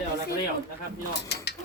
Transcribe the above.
แล้วแล้วนะครับพี่น้อง